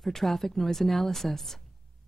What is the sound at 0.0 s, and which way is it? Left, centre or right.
A woman's voice, centre.